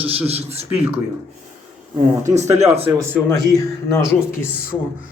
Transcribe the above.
Шпількою. От, інсталяція ось ноги на жорсткий.